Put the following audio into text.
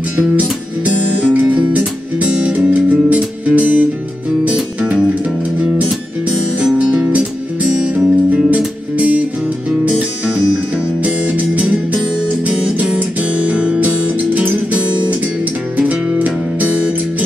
(no speech)